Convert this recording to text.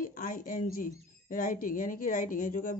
ING writing यानी कि writing है जो कि।